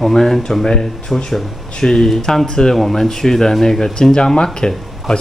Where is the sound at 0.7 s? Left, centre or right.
Left.